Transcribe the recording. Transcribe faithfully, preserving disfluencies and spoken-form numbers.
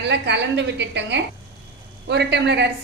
நல்லா கலந்து விட்டுட்டோங்க. ஒரு டம்ளர் அரிசி.